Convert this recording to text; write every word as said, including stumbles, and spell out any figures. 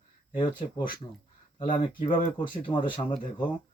এই হচ্ছে প্রশ্ন। তাহলে আমি কিভাবে করছি তোমাদের সামনে দেখো।